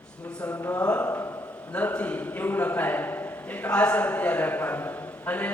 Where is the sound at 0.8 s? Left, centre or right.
Left.